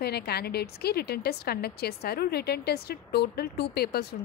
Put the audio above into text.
అయిన క్యాండిడేట్స్కి written test conduct చేస్తారు. Written test total 2 papers.